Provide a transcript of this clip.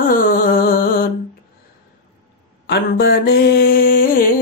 அன்பனே.